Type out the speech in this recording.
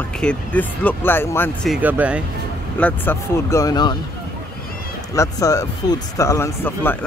Market. This look like Montego Bay. Lots of food going on. Lots of food stall and stuff like that.